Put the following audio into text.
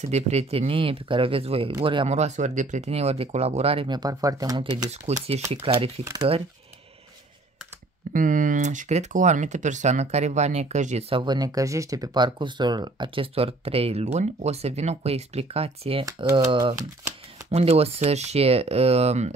De prietenie pe care o aveți voi, ori amoroasă, ori de prietenie, ori de colaborare, mi apar foarte multe discuții și clarificări. Și cred că o anumită persoană care v-a necăjit sau vă necăjește pe parcursul acestor 3 luni o să vină cu o explicație unde o să-și